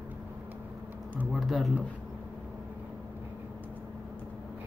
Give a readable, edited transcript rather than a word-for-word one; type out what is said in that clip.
A guardarlo.